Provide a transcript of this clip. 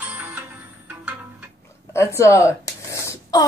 That's,